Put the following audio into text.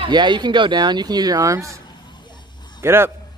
Yeah, you can go down. You can use your arms. Get up.